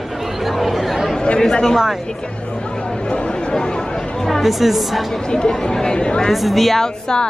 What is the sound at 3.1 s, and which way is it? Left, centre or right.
A woman's voice, left.